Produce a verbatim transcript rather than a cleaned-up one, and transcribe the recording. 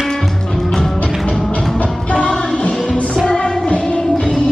當然相。